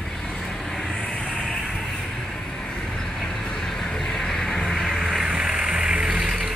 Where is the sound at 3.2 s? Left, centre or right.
Centre.